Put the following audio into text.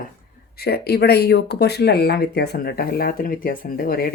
പക്ഷേ ഇവിടെ ഈ യോക്ക് പോർഷനിലെല്ലാം വ്യത്യാസമുണ്ട് കേട്ടോ, എല്ലാത്തിലും വ്യത്യാസമുണ്ട്. ഒരേ.